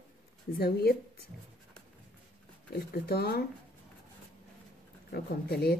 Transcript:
زاوية القطاع رقم 3.